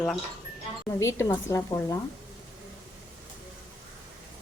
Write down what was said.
நம்ம வீட்டு மசாலா போடலாம்.